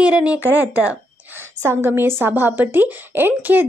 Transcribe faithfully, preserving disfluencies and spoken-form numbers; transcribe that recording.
තීරණය කර ඇත. සංගමයේ සභාපති එන් කේ.